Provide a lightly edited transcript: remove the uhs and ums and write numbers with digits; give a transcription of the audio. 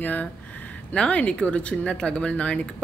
நான் இன்றைக்கி ஒரு சின்ன தகவல். நான் இன்றைக்கி